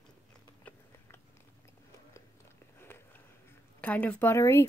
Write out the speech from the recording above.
Kind of buttery.